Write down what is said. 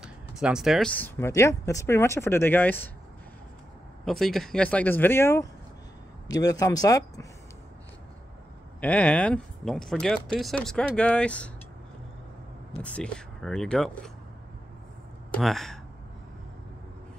It's downstairs. But yeah, that's pretty much it for today, guys. Hopefully you guys like this video. Give it a thumbs up. And don't forget to subscribe, guys. Let's see. Here you go.